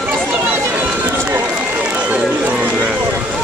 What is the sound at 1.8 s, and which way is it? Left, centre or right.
Run, right.